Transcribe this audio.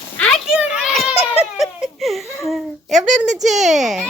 எப்படி இருந்துச்சு?